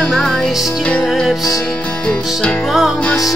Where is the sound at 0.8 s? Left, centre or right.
Centre.